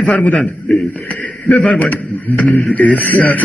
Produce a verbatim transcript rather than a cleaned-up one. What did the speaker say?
فرمودن. بفرمایید.